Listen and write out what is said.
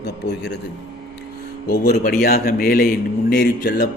போகிறது. ஒவ்வொரு படியாக மேலே முன்னேறி செல்ல.